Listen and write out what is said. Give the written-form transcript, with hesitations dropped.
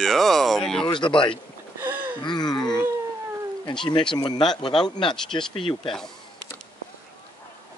Yum. There goes the bite. Mmm. And she makes them without nuts, just for you, pal.